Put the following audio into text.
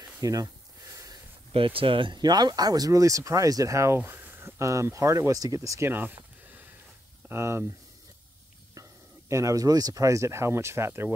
you know. But, you know, I was really surprised at how hard it was to get the skin off. And I was really surprised at how much fat there